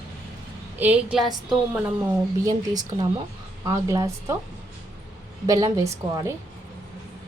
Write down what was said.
ఏ గ్లాస్తో మనము బియ్యం తీసుకున్నామో ఆ గ్లాస్తో బెల్లం వేసుకోవాలి.